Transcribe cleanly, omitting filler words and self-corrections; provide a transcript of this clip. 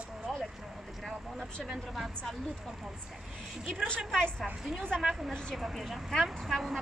Tą rolę, którą odegrała, bo ona przewędrowała calutką Polskę. I proszę Państwa, w dniu zamachu na życie papieża, tam trwało na